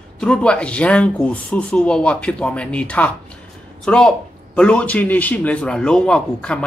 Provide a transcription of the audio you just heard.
သူတို့အတွက်အရန်ကိုဆိုးဆိုးဝါးဝါးဖြစ်သွားမယ့်အနေထားဆိုတော့ဘလို့အခြေအနေရှိမလဲဆိုတာလုံးဝကိုခံ